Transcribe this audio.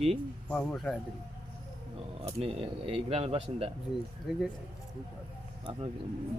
কি? মোহাম্মদ শাহেদ আলী। ও, আপনি এই গ্রামের বাসিন্দা? জি, এই যে। আপনার।